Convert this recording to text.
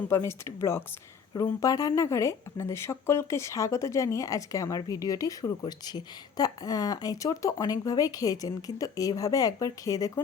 রুম্পা মিস্ত্রি ব্লগস। রুম্পা রান্নাঘরে আপনাদের সকলকে স্বাগত জানিয়ে আজকে আমার ভিডিওটি শুরু করছি। তা এঁচোড় তো অনেকভাবেই খেয়েছেন, কিন্তু এইভাবে একবার খেয়ে দেখুন।